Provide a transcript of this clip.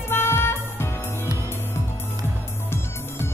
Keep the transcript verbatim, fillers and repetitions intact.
します。